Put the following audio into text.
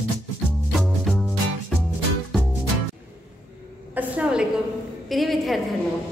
अस्सलाम वालेकुम प्रिय विद्यार्थ्यांनो.